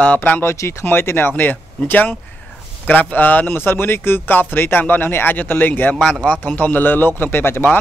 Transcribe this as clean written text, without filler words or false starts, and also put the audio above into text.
500G ថ្មីទេអ្នកនរគ្នា។អញ្ចឹងក្រាហ្នៅម៉ាស៊ីនមួយនេះគឺកប់សេរីតាមដងអ្នកគ្នាអាចយកទៅលេងហ្គេមបានទាំងអស់ធំៗនៅលើលោកក្នុងពេលបច្ចុប្បន្ន។